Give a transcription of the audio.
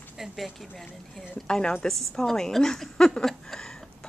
And Becky ran and hid. I know, this is Pauline.